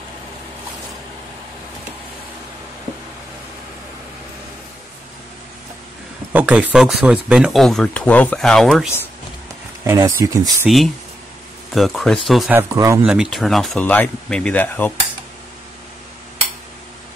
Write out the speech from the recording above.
Okay folks, so it's been over 12 hours, and as you can see, the crystals have grown. Let me turn off the light, maybe that helps.